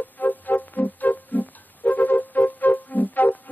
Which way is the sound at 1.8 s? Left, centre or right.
Left.